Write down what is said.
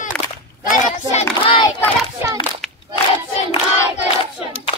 Corruption, high corruption, corruption, high corruption.